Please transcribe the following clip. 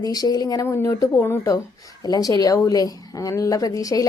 പ്രതീക്ഷയിൽ ഇങ്ങനെ മുന്നോട്ട് പോകണു കേട്ടോ. എല്ലാം ശരിയാവൂലേ അങ്ങനെയുള്ള പ്രതീക്ഷയിലാണ്.